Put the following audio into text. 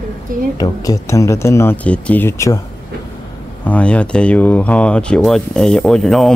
Đầu kia thằng đó tên nó chỉ chưa chưa. À giờ thì dù họ chỉ qua ô.